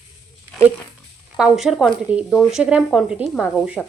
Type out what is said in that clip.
एक पावशर quantity, 200 gram quantity मागवू शकता.